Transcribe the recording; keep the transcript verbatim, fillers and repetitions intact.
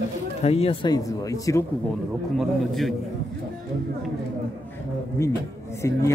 タイヤサイズはいちろくごのろくじゅうのじゅうに。ミニせんにひゃく。